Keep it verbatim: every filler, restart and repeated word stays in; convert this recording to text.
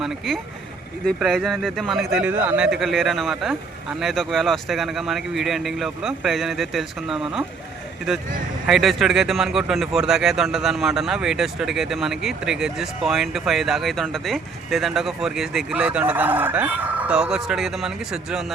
మనకి ఇది ప్రైజ్ అనేది అయితే మనకి తెలియదు, అన్న అయితే ఇక్కడ లేరన్నమాట. అన్న అయితే ఒకవేళ వస్తే కనుక మనకి వీడియో ఎండింగ్ లోపల ప్రైజ్ అనేది తెలుసుకుందాం మనం. ఇది హైట్ వచ్చేటికి అయితే మనకు ట్వంటీ ఫోర్ దాకా అయితే ఉంటుంది అనమాట అన్న. వెయిట్ వచ్చేటికి అయితే మనకి three kgs point five దాకా అయితే ఉంటుంది, లేదంటే ఒక ఫోర్ కేజీ దగ్గరలో అయితే ఉంటుంది అనమాట. తోక వచ్చేటికి అయితే మనకి సజ్జలో ఉంది.